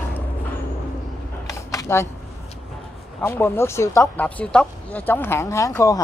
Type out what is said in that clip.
Đây, ống bơm nước siêu tốc, đạp siêu tốc, chống hạn hán khô.